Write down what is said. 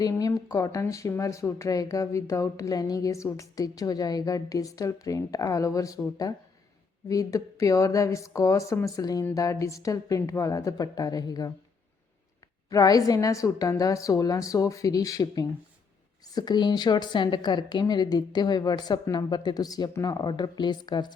Premium cotton shimmer suit رہے گا۔ With out lining ایہہ سوٹ سٹچ ہو جائے گا۔ Digital print all over suit آ، with pure the viscose muslin the digital print والا دوپٹہ رہے گا۔ پرائس ایہناں سوٹاں دا 1600، free shipping. Screen shot send کر کے میرے دتے ہوئے WhatsApp number تے تسیں اپنا آرڈر پلیس کر۔